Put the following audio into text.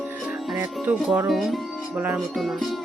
আর এত গরম বলার মতো না।